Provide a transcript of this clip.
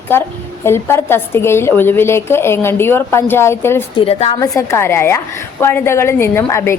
Helper തസ്തികയിൽ ഒഴിവിലേക്ക് ഏങ്ങണ്ടിയൂർ പഞ്ചായത്തിൽ സ്ഥിരതാമസക്കാരായ വനിതകളിൽ നിന്നും അപേക്ഷ.